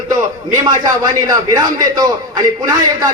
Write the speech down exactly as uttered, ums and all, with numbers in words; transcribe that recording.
मी माझ्या वाणीला विराम देतो आणि पुन्हा एकदा.